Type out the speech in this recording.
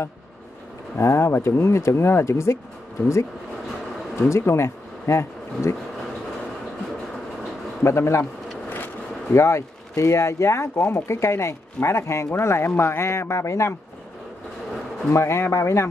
Đó, và chuẩn chuẩn nó là chuẩn zig, chuẩn zig, chuẩn zig luôn nè ha, chuẩn zig 315. Rồi thì giá của một cái cây này, mã đặt hàng của nó là MA375, MA375.